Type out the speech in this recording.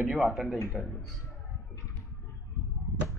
You attend the interviews.